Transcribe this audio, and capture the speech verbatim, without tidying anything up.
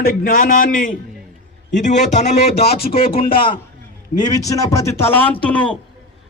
జ్ఞానాన్ని ఇదిగో తనలో దాచుకోకుండా నీవిచ్చిన ప్రతి తలాంతును.